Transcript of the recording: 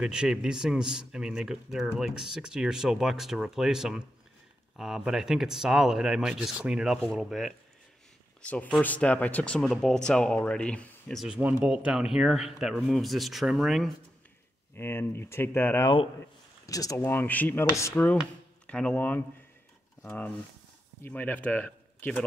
Good shape. These things, I mean, they're like 60 or so bucks to replace them, but I think it's solid. I might just clean it up a little bit. So first step, I took some of the bolts out already, is there's one bolt down here that removes this trim ring, and you take that out. Just a long sheet metal screw, kind of long. You might have to give it